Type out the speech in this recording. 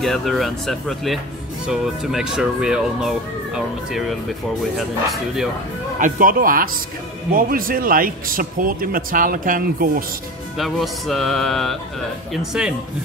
Together and separately, so to make sure we all know our material before we head in the studio. I've got to ask, what was it like supporting Metallica and Ghost? That was insane.